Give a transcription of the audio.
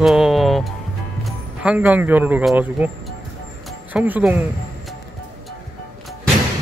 한강변으로 가가지고 성수동.